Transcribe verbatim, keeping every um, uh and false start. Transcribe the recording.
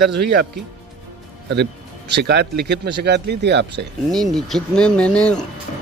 दर्ज हुई आपकी शिकायत, लिखित में शिकायत ली थी आपसे? नहीं, लिखित में मैंने।